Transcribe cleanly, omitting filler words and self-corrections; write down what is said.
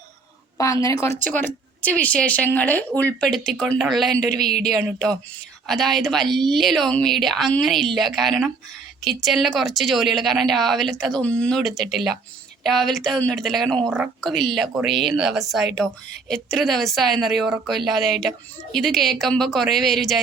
അപ്പം അങ്ങനെ കുറച്ച് കുറച്ച് വിശേഷങ്ങൾ ഉൾപ്പെടുത്തിക്കൊണ്ടുള്ള എന്റെ ഒരു വീഡിയോ ആണ് കേട്ടോ. അതായത് വലിയ ലോങ് വീഡിയോ അങ്ങനെ ഇല്ല, കാരണം കിച്ചണിലെ കുറച്ച് ജോലികൾ, കാരണം രാവിലത്തെ അതൊന്നും എടുത്തിട്ടില്ല, രാവിലത്തെ അതൊന്നും എടുത്തില്ല. കാരണം ഉറക്കമില്ല കുറേ ദിവസമായിട്ടോ. എത്ര ദിവസമായെന്നറിയോ ഉറക്കമില്ലാതെയായിട്ട്. ഇത് കേൾക്കുമ്പോൾ കുറേ പേര് വിചാരിക്കും.